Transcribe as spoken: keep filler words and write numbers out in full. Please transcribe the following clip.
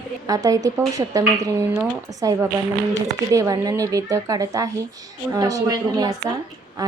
आता इथे पाहू शकता मैत्रिणींनो, साईबाबांना म्हणजेच की देवांना नैवेद्य काढत आहे शिरकुर्म्याचा.